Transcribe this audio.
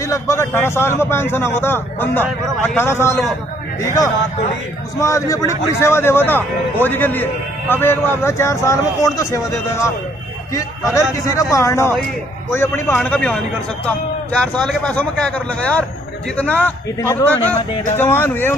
लगभग 18 साल में पेंशन होता बंदा, 18 साल में, ठीक है। उसमें आदमी अपनी पूरी सेवा देवा था फौज के लिए। अब एक बात, 4 साल में कौन तो सेवा दे देगा कि अगर किसी का बहाना, कोई अपनी बहन का ब्याह नहीं कर सकता, 4 साल के पैसों में क्या कर लगा यार। जितना अब तक जवान हुए।